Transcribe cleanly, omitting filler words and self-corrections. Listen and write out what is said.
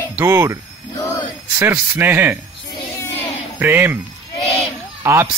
दूर, सिर्फ स्नेह, प्रेम। आप।